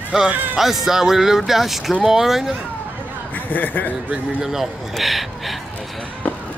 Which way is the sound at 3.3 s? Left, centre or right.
Left.